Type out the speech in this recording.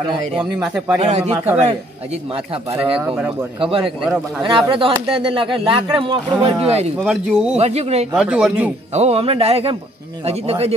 ઓમની માથે પાડી. અજીત ખબર, અજીત માથા ભારે હે, બરાબર. ખબર હે? બરાબર. અને આપણે તો અંતે અંદર લાકડે લાકડે મોકળું વળગ્યું આર્યું. વળગ્યું. વળગ્યું કે નહીં? વળગ્યું, વળગ્યું. હવે અમને ડાયરેક્ટ એમ અજીત ને કહી.